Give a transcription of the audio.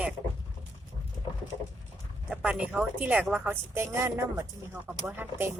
ก แต่ปานนี้เขา ที่แรกว่าเขาสิแต่งงานนำ บัดทีนี้เขาก็บ่ทันแต่ง